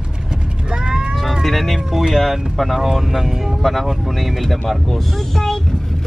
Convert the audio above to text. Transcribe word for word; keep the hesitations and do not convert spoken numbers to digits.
So tinanim po yan panahon ng panahon po ni Imelda Marcos.